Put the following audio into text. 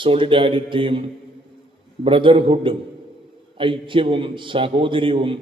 സോളിഡാരിറ്റിയും ബ്രദർഹുഡും ഐക്യവും സാഹോദര്യവും.